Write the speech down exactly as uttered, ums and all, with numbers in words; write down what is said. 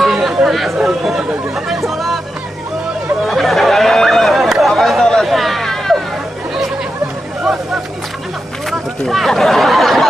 Seperti.